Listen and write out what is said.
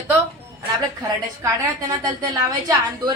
येतो आणि आपल्या खराट्याच्या काड्या त्यांना त्याला ते लावायच्या आणि दोर.